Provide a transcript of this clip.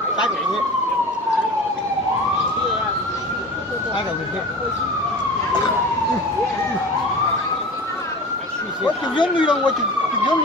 Wa tiu yon lui lang, wa tiu yon.